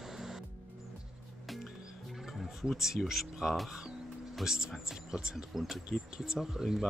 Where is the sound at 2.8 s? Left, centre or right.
Centre.